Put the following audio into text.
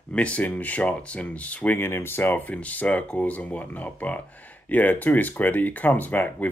missing shots and swinging himself in circles and whatnot. But yeah, to his credit, he comes back with